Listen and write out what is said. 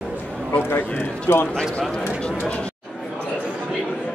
Okay, John. Thanks, Pat.